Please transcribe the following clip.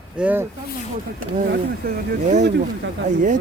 예. 예, 예, 뭐, 아, 예.